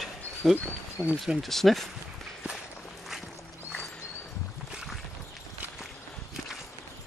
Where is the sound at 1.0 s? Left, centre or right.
Left.